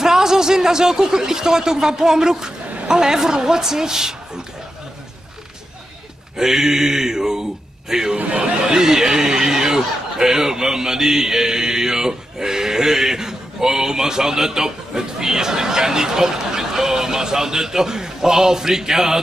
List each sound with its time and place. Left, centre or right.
0.0 s speech: centre
6.3 s mantra: centre
8.3 s speech: right
8.7 s speech: centre